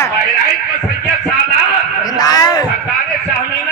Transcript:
बहराइच में सैयद सादात जिंदा है। सरदार शाहमीना।